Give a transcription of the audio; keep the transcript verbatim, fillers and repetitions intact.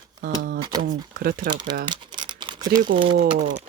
어, 좀 그렇더라고요. 그리고.